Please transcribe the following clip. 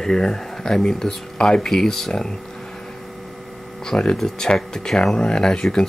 Here, I mean this eyepiece, and try to detect the camera, and as you can